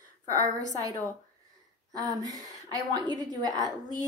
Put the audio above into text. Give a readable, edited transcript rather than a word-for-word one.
For our recital, I want you to do it at least.